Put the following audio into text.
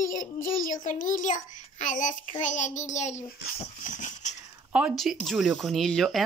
Giulio Coniglio alla scuola di Leoluca. Oggi Giulio Coniglio è